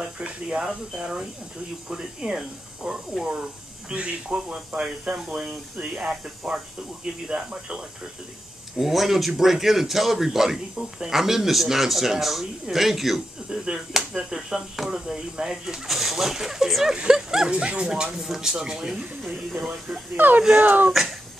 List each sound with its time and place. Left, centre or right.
0.7 s speech: centre
3.9 s speech: right
5.1 s speech: centre
8.7 s a man's voice: centre
19.2 s a man's voice: centre
20.2 s speech: right
20.9 s a man's voice: centre